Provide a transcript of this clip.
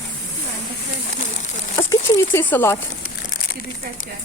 А скільки мені цей салат? 55.